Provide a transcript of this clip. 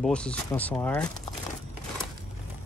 Bolsas de suspensão a ar.